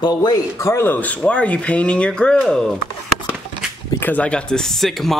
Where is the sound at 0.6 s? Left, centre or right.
Left; by 2.5 s centre.